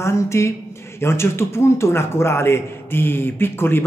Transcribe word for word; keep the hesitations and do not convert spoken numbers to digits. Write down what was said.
E a un certo punto una corale di piccoli